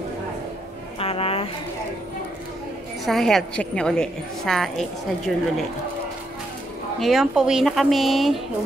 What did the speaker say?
Para sa health check niya uli. Sa June uli. Ngayon, pauwi na kami.